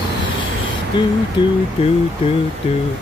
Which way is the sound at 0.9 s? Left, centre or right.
Left.